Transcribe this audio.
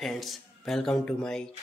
Friends, welcome to my